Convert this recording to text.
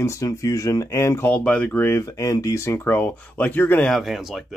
Instant Fusion and Called by the Grave and Desynchro. Like, you're going to have hands like